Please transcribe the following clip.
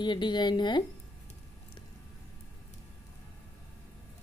ये डिजाइन है।